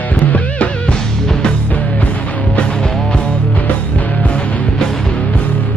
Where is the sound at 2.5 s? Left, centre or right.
Left.